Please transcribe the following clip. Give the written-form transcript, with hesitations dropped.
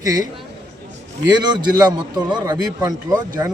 ఏలూరు జిల్లా మొత్తంలో రబీ పంటలో.